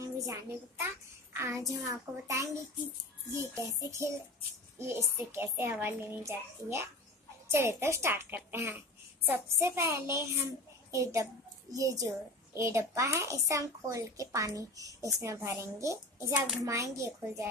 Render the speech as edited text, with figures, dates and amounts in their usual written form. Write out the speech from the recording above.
जानवी गुप्ता। आज हम आपको बताएंगे कि ये कैसे ये इससे कैसे हवा लेनी जाती है। चलिए तो स्टार्ट करते हैं। सबसे पहले हम ये डब्बा है, इसे हम खोल के पानी इसमें भरेंगे। इसे आप घुमाएंगे, ये खुल जाएगा।